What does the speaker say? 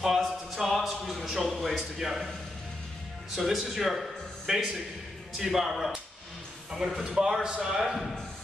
Pause at the top, squeezing the shoulder blades together. So this is your basic T-bar row. I'm going to put the bar aside.